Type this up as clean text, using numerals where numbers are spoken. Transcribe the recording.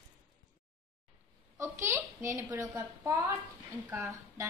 Okay, నేను ఇప్పుడు ఒక పాట్ ఇంకా.